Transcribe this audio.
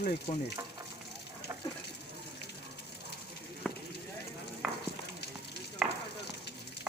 19.